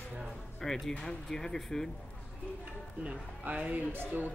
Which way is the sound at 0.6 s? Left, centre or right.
Centre.